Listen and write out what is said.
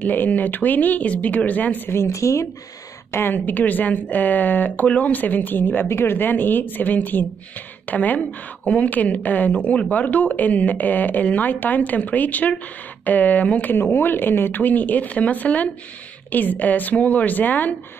لأن 20 is bigger than 17 and bigger than كلهم 17، يبقى bigger than إيه؟ 17، تمام. وممكن نقول برضو ان ال night time temperature، ممكن نقول ان 28 مثلا is smaller than.